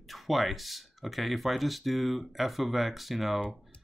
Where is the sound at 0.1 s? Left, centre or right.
Centre.